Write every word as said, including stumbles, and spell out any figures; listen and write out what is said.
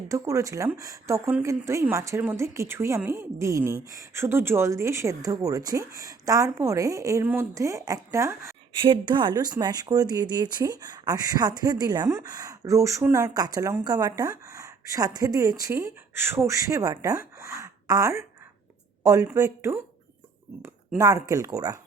সেদ্ধ করেছিলাম তখন কিন্তু এই মাছের মধ্যে কিছুই আমি দিইনি, শুধু জল দিয়ে সেদ্ধ করেছি। তারপরে এর মধ্যে একটা সেদ্ধ আলু স্ম্যাশ করে দিয়ে দিয়েছি, আর সাথে দিলাম রসুন আর কাঁচা লঙ্কা বাটা, সাথে দিয়েছি সর্ষে বাটা আর অল্প একটু নারকেল কোড়া।